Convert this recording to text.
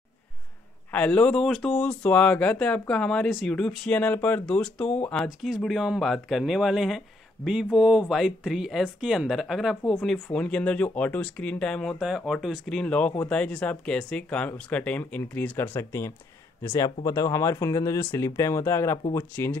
Hello दोस्तों, स्वागत है आपका हमारे इस यूट्यूब चैनल पर। दोस्तों आज की इस वीडियो में हम बात करने वाले हैं Vivo Y3s के अंदर अगर आपको अपने फ़ोन के अंदर जो auto screen time होता है, auto screen lock होता है, जिसे आप कैसे काम उसका टाइम इंक्रीज़ कर सकते हैं। जैसे आपको पता हो हमारे फ़ोन के अंदर जो स्लीप टाइम होता है, अगर आपको वो चेंज